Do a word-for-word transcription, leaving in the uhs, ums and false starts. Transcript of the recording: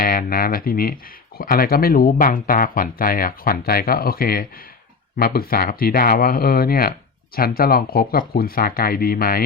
นนะแล้วทีนี้ อะไรก็ไม่รู้บังตาขวัญใจอ่ะขวัญใจก็โอเค มาปรึกษากับธิดาว่าเออเนี่ยฉันจะลองคบกับคุณซาไกดีไหม